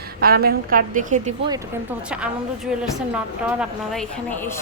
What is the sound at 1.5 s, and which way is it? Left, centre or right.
A woman's voice, centre.